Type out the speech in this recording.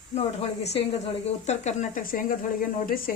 ನೋಡ್ರಿ ಹೋಳಿಗೆ, ಶೇಂಗದ ಹೋಳಿಗೆ, ಉತ್ತರ ಕರ್ನಾಟಕ ಶೇಂಗದ ಹೋಳಿಗೆ ನೋಡ್ರಿ.